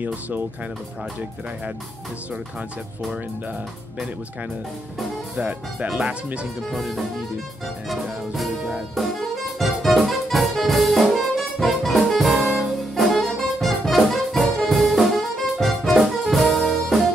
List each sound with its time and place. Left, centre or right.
5.4 s speech: right
6.7 s music: centre